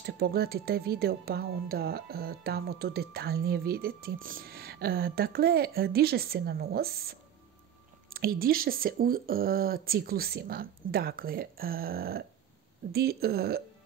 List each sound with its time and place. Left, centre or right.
0.0 s speech: right